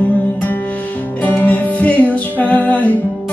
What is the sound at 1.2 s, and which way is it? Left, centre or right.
Music, left.